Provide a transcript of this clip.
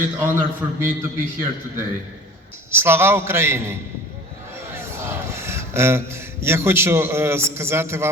Honor for me to be here today. Слава Україні! Я хочу сказати вам.